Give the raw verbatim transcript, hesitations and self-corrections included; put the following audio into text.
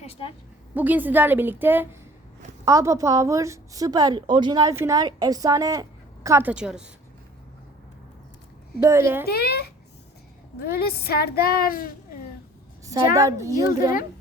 Arkadaşlar. Bugün sizlerle birlikte Alpa Power Süper Orijinal Final Efsane kart açıyoruz. Böyle De böyle Serdar e, Serdar Can Yıldırım. Yıldırım.